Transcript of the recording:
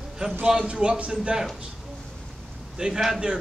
Have gone through ups and downs. They've had their